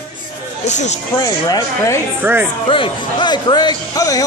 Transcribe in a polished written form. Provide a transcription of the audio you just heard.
This is Craig, right? Craig? Craig. Craig. Hi, Craig. How the hell